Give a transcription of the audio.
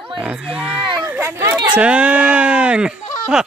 छ्याङ।